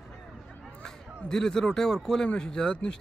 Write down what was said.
دې له ته روټۍ ورکولی هم نشي، اجازت نشته.